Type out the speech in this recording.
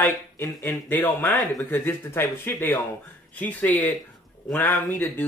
Like, and they don't mind it because this is the type of shit they on. She said, when I meet a dude,